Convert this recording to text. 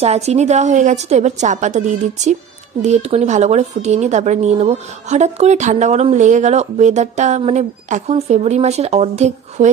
চিনি দেওয়া হয়ে গেছে, তো এবার চা পাতা দিয়ে দিচ্ছি, দিয়ে একটুখানি ভালো করে ফুটিয়ে নিয়ে তারপরে নিয়ে নেবো। হঠাৎ করে ঠান্ডা গরম লেগে গেল, ওয়েদারটা মানে এখন ফেব্রুয়ারি মাসের অর্ধেক হয়ে।